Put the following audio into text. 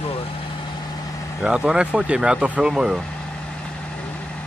Já to nefotím, já to filmuju.